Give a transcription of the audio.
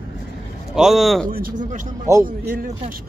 Ana O'yinchi bizim qaçdan Av. 50 taş.